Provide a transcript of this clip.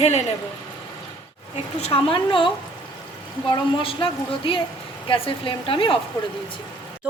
ঢেলে নেব। একটু সামান্য গরম মশলা গুঁড়ো দিয়ে গ্যাসের ফ্লেমটা আমি অফ করে দিয়েছি। তো।